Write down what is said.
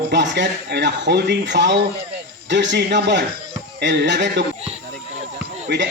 Basket and a holding foul. Jersey number 11 with the